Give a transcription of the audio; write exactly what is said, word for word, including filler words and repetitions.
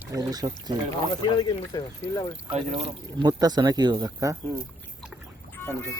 এর শক্তি মুত্তাছে নাকি ও কাকা? হুম।